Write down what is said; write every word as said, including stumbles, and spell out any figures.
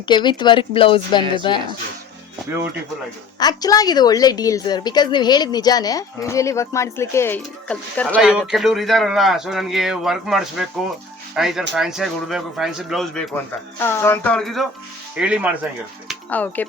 Okay, with work blouse ಬಂದಿದೆ. Beautiful ಆಗಿದೆ. Actual ಆಗಿ ಇದು ಒಳ್ಳೆ deal sir, because ನೀವು ಹೇಳಿದ್ ನಿಜಾನೇ, ಯೂಶಲಿ ವರ್ಕ್ ಮಾಡಿಸ್ಲಿಕ್ಕೆ ಅಲ್ಲ, ಇವಾಗ ಕೆಲವ್ರು ಇದಾರಲ್ಲ, ಸೊ ನನಗೆ ವರ್ಕ್ ಮಾಡಿಸ್ಬೇಕು, ನಾ ಈ ತರ ಫ್ಯಾನ್ಸಿಯಾಗಿ ಉಡ್ಬೇಕು, ಫ್ಯಾನ್ಸಿ ಬ್ಲೌಸ್ ಬೇಕು ಅಂತ. ಸೊ ಅಂತವ್ರಿಗಿದು ಹೇಳಿ ಮಾಡ್ಸಂಗಿರುತ್ತೆ. ಓಕೆ.